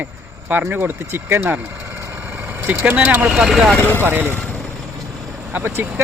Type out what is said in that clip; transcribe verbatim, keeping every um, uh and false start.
പറഞ്ഞു കൊടുത്ത് ചിക്കൻ എന്ന് പറഞ്ഞു. ചിക്കൻ തന്നെ നമ്മളിപ്പോൾ അധികം ആളുകളും പറയലേ. അപ്പോൾ ചിക്കൻ.